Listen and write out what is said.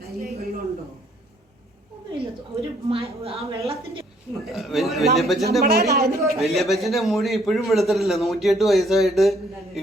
വെള്ളമുണ്ടോ? ഒന്നുമില്ല, ഒരു ആ വെള്ളത്തിന്റെ വല്യപ്പച്ചന്റെ മുടി ഇപ്പോഴും വെളുത്തിട്ടില്ല. 108 വയസ്സായിട്ട്.